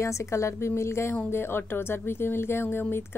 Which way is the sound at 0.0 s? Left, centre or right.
Left.